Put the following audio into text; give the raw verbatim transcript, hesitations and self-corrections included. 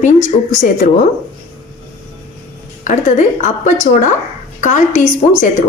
Pinch உப்பு சேர்த்துருவோம். அடுத்தது அப்பச்சோடா கால் டீஸ்பூன் சேர்த்துருவோம்.